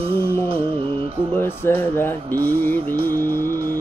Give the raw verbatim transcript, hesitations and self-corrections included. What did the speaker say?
Ku berserah diri.